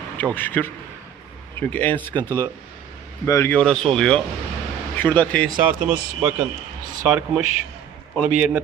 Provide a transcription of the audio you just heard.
Çok şükür. Çünkü en sıkıntılı bölge orası oluyor. Şurada tesisatımız bakın sarkmış. Onu bir yerine